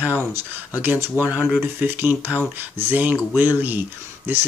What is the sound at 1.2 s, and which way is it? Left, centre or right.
Speech, centre.